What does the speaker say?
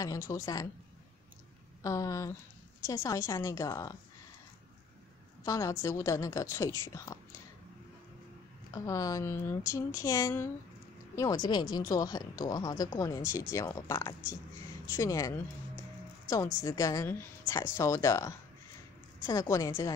大年初三，介绍一下那个芳疗植物的那个萃取哈。今天因为我这边已经做很多哈，这过年期间我把去年种植跟采收的，趁着过年这段。